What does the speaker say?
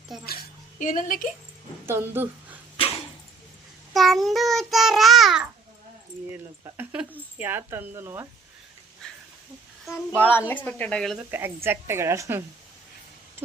ಏನನ್ಲಿಕ್ಕಿ? ತಂದು. ತಂದು ತರ. ಏನಪ್ಪ, ಯಾವ ತಂದುನುವ? ಭಾಳ ಅನ್ಎಕ್ಸ್ಪೆಕ್ಟೆಡ್ ಆಗಿ ಹೇಳಿದ್ರೆ ಎಕ್ಸಾಕ್ಟ್ ಆಗಿ ಹೇಳ.